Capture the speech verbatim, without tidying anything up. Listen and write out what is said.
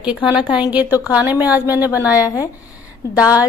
के खाना खाएंगे। तो खाने में आज मैंने बनाया है दाल।